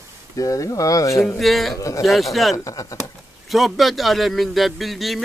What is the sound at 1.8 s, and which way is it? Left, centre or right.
Speech, left.